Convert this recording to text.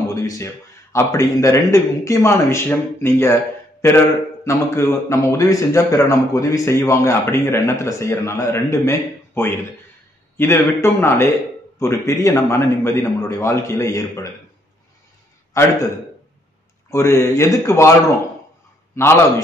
உதவி செய்யறோம். அப்படி இந்த ரெண்டு முக்கியமான விஷயம், நீங்க பிறர் நமக்கு நம்ம உதவி செஞ்சா பிறர் நமக்கு உதவி செய்வாங்க அப்படிங்கிற எண்ணத்துல செய்யறதுனால ரெண்டுமே போயிருது. இதை விட்டோம்னாலே ஒரு பெரிய மன நிம்மதி நம்மளுடைய வாழ்க்கையில ஏற்படுது. அடுத்தது ஒரு எதுக்கு வாழ்றோம், நாலாவது.